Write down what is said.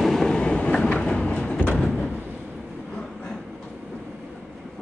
(no speech)